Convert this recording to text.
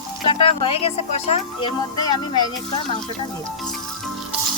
মশলাটা হয়ে গেছে কষা, এর মধ্যে আমি ম্যারিনেট করা মাংসটা দিয়ে দিচ্ছি।